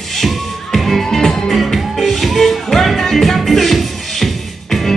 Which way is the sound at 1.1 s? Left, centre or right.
Centre.